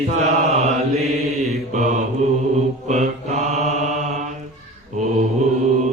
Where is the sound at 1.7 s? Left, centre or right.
Right.